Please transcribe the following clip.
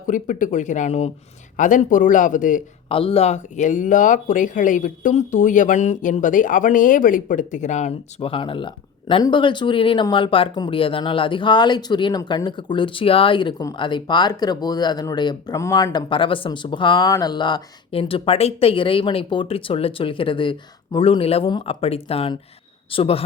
குறிப்பிட்டுக் கொள்கிறானோ அதன் பொருளாவது அல்லாஹ் எல்லா குறைகளை விட்டும் தூயவன் என்பதை அவனே வெளிப்படுத்துகிறான். சுபஹானல்லாஹ். நண்பகல் சூரியனை நம்மால் பார்க்க முடியாது. ஆனால் அதிகாலை சூரியன் நம் கண்ணுக்கு குளிர்ச்சியாக இருக்கும். அதை பார்க்கிற போது அதனுடைய பிரம்மாண்டம், பரவசம், சுபஹானல்லாஹ் என்று படைத்த இறைவனை போற்றி சொல்லச் சொல்கிறது. முழு நிலவும் அப்படித்தான்.